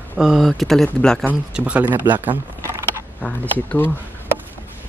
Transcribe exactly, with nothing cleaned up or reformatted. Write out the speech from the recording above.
Uh, kita lihat di belakang, coba kalian lihat belakang. Nah, di situ.